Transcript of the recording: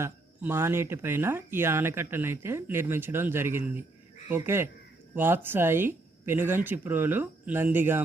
మానేటి పైన ఈ ఆనకట్టనైతే నిర్మించడం జరిగింది. ఓకే, వాత్సాయి, పెనుగంచిప్రోలు, నందిగామ.